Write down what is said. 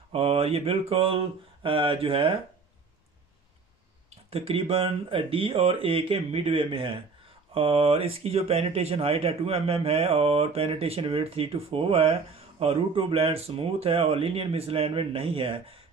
और ये बिल्कुल जो है तकरीबन डी और ए के मिडवे में है। और इसकी जो पेनिट्रेशन हाइट है 2 mm है और penetration wait 3 to 4 है और root to blend smooth है और लीनियर मिसअलाइनमेंट नहीं है।